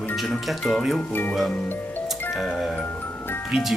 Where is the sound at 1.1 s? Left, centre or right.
Left.